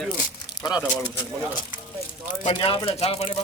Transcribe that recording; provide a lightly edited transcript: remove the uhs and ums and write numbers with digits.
કરાડા વાળું છે, બરોબર. પણ ત્યાં આપણે ચા પાણી.